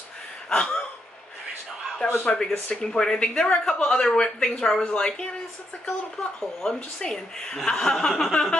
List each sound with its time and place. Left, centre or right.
0.5 s a sound: left
2.0 s speech: left
2.3 s speech: centre
6.6 s speech: centre